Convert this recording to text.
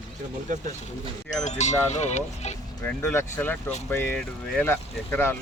జగిత్యాల జిల్లాలో 2,97,000 ఎకరాల్లో.